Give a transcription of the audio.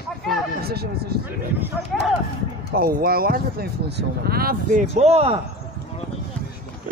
Pá, o árbitro influenciou, mano. Ave, boa!